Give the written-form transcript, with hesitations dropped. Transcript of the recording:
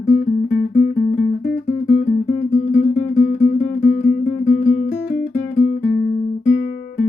(no speech)